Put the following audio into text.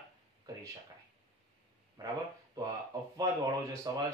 કરી શકાય, બરાબર? તો આ અપવાદ વાળો જે સવાલ.